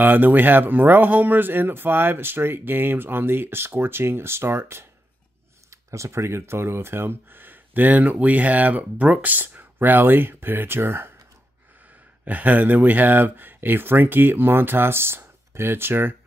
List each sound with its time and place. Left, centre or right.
0.0 s speech: right
12.3 s speech: right